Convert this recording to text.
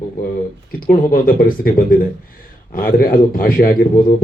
ಕಿತ್ಕೊಂಡು ಹೋಗುವಂಥ ಪರಿಸ್ಥಿತಿ ಬಂದಿದೆ. ಆದರೆ ಅದು ಭಾಷೆ ಆಗಿರ್ಬೋದು.